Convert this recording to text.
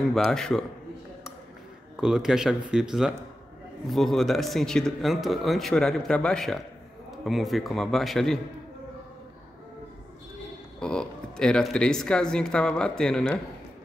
Embaixo, ó. Coloquei a chave Phillips lá. Vou rodar sentido anti-horário para baixar. Vamos ver como abaixa ali. Ó, era três casinhas que tava batendo, né?